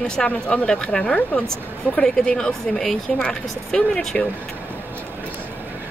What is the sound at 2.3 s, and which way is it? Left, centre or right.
Speech, centre.